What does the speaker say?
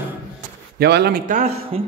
Ya va la mitad, un